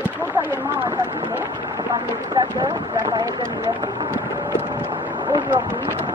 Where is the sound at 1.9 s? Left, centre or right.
Right.